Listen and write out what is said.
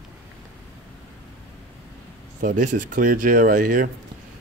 So this is clear gel right here.